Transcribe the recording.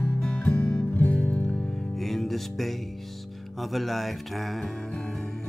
In the space of a lifetime.